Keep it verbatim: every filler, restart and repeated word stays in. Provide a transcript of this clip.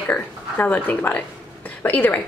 Now that I think about it. But either way,